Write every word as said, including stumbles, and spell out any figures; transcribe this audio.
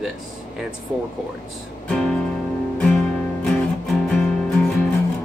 This, and it's four chords.